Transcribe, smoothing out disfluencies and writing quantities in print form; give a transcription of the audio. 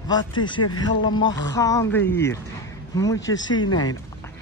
Wat is hier helemaal gaande hier? Moet je zien, hé.